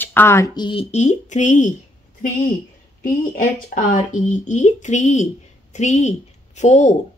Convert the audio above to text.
R E E 3 3 T H R E E 3 3 4.